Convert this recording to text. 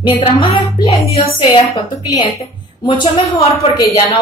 Mientras más espléndido seas con tus clientes, mucho mejor, porque ya no